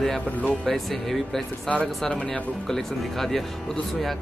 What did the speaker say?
यहाँ पर लो प्राइस से हेवी प्राइस तक सारा का सारा मैंने यहाँ पर कलेक्शन दिखा दिया। और दोस्तों यहाँ।